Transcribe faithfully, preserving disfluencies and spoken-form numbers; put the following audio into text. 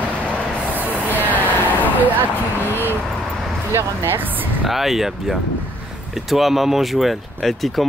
Je suis bien accueillie. Je les remercie. Ah, il y a bien. Et toi, maman Joël, elle était comment?